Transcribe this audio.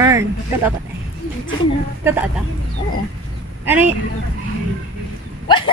Totoo ba tayo? Sige na. Totoo to? Oo. Ano?